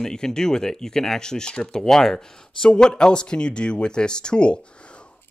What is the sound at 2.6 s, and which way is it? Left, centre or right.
Speech, left.